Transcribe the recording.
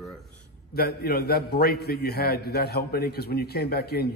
That, you know, that break that you had, did that help any? Because when you came back in,